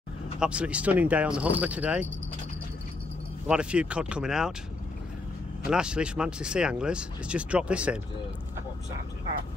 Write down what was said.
Absolutely stunning day on the Humber today. I've had a few cod coming out, and Ashley from Anstey Sea Anglers has just dropped this in.